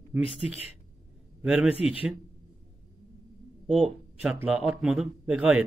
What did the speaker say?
Mistik vermesi için o çatlağı atmadım ve gayet.